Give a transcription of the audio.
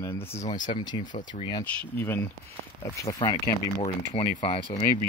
And this is only 17 foot 3 inch. Even up to the front, it can't be more than 25. So it may be